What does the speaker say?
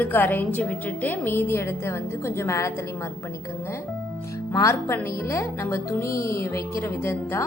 அரை இன்ச்சு விட்டுட்டு மீதி இடத்த வந்து கொஞ்சம் மேலே தள்ளி மார்க் பண்ணிக்கோங்க. மார்க் பண்ணையில் நம்ம துணி வைக்கிற விதம் தான்.